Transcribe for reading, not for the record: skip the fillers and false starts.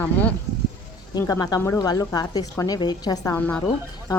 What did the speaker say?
ఇంకా మా తమ్ముడు వాళ్ళు కార్ తీసుకొని వెయిట్ చేస్తూ ఉన్నారు.